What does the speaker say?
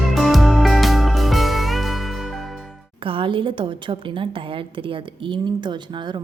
காலையில் துவைச்சோம் அப்படின்னா டயர்ட் தெரியாது. ஈவினிங் துவைச்சனால.